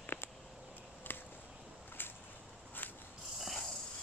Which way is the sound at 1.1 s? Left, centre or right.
Left.